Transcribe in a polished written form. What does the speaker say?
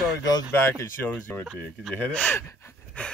So it goes back and shows you it to you. Can you hit it?